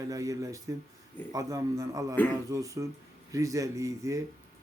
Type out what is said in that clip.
Yerleştim. Adamdan Allah razı olsun. Rizeliydi.